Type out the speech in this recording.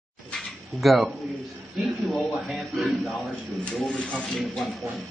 Go. Did you owe $500,000 to a jewelry company at one point?